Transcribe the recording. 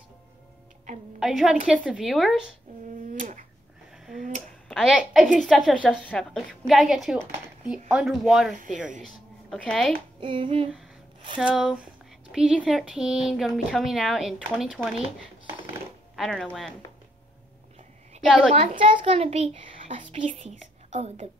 Are you trying to kiss the viewers? Okay, stop, stop, stop, stop. Okay, we gotta get to the underwater theories, okay? Mm-hmm. So, it's PG-13, gonna be coming out in 2020. I don't know when. Yeah, the look. Monster is gonna be a species of the